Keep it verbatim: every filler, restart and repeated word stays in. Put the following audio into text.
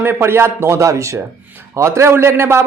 ફરિયાદ નોંધાવી છે. અત્રે ઉલ્લેખનીય બાબત.